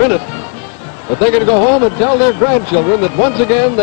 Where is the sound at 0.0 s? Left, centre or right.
Centre.